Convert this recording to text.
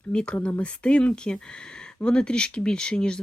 Мікронамистинки. Вони трішки більші, ніж